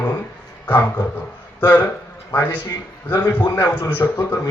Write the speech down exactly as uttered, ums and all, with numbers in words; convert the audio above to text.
म्हणून काम करतो. तर माझ्याशी जर मी फोन नाही उचलू शकतो तर मी.